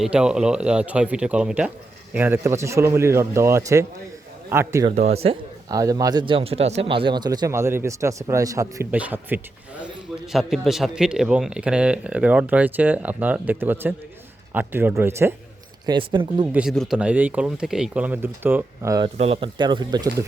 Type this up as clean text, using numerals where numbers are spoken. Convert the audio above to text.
এটা হলো 6 ফিটের কলম। এটা এখানে দেখতে পাচ্ছেন 16 মিলি রড দেওয়া আছে, 8টি রড দেওয়া আছে। আর মাঝের যে অংশটা আছে, মাঝে আমার চলেছে, মাঝের এই বেসটা আছে প্রায় 7 feet by 7 feet, 7 feet by 7 feet. এবং এখানে রড রয়েছে আপনার দেখতে পাচ্ছেন 8টি রড রয়েছে। এখানে স্পেন কিন্তু বেশি দূরত্ব না, এই কলম থেকে এই কলমের দূরত্ব টোটাল আপনার 13 feet by 14 fit.